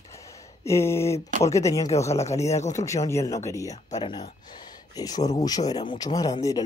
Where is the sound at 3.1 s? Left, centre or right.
Centre.